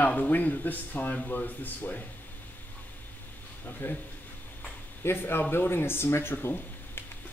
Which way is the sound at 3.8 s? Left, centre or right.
Left.